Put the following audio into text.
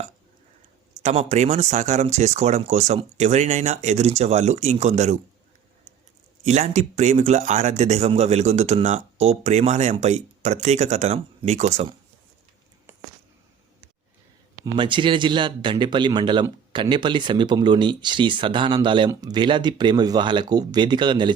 తమ ప్రేమను సాకారం చేసుకోవడం కోసం ఎవరినైనా ఎదురించే వాళ్ళు ఇంకొందరు. ఇలాంటి ప్రేమికుల ఆరాధ్య దైవంగా వెలుగొందుతున్న ఓ ప్రేమాలయంపై ప్రత్యేక కథనం మీకోసం. మంచిర్యాల జిల్లా దండేపల్లి మండలం కన్నెపల్లి సమీపంలోని శ్రీ సదానందాలయం వేలాది ప్రేమ వివాహాలకు వేదికగా నిలిచింది.